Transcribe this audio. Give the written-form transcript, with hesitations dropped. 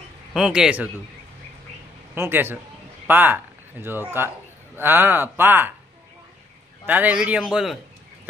હું કહે છો તું? હું કહેશો? પા જો કા, હા પા. તારે વિડીયો બોલવું.